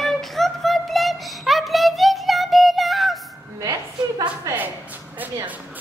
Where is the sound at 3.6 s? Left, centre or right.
Right.